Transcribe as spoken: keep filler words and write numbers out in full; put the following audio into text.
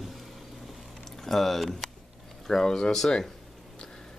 Uh, forgot what I was gonna say.